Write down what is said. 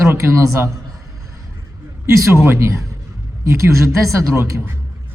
Років назад і сьогодні, які вже 10 років.